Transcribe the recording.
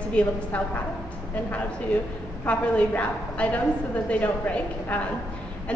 To be able to sell product and how to properly wrap items so that they don't break. And